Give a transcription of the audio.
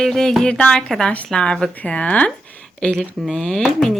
Devreye girdi arkadaşlar, bakın. Elif Nil mini.